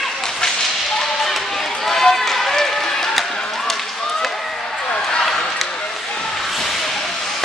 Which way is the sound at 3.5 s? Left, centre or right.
Centre.